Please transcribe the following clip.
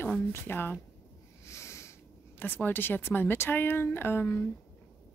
Und ja, das wollte ich jetzt mal mitteilen.